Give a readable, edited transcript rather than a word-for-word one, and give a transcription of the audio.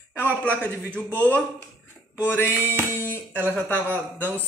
É uma placa de vídeo boa, porém ela já estava dando